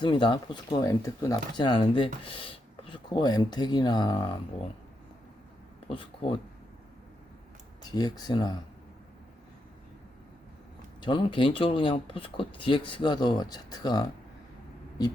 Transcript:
맞습니다. 포스코 엠텍도 나쁘진 않은데 포스코 엠텍이나 뭐 포스코 DX나 저는 개인적으로 그냥 포스코 DX가 더 차트가.